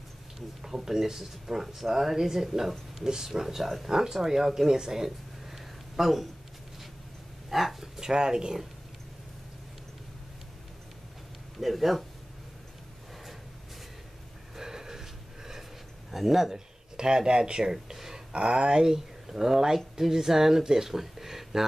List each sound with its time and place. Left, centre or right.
0.6 s speech: centre
3.0 s speech: centre
4.6 s a sound: right
7.4 s a sound: centre
8.0 s speech: right
11.6 s speech: centre
14.5 s a sound: centre
16.1 s speech: centre
16.9 s speech: right
17.9 s a sound: centre
18.3 s speech: right
18.9 s speech: centre